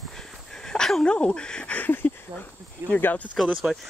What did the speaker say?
I don't know. Here, guys, let's go this way.